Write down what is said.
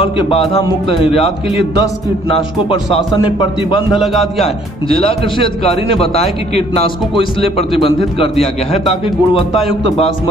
के बाधा मुक्त निर्यात के लिए 10 कीटनाशकों पर शासन ने प्रतिबंध लगा दिया है। जिला कृषि अधिकारी ने बताया कि कीटनाशकों को इसलिए प्रतिबंधित कर दिया गया है ताकि गुणवत्ता युक्त बासमती।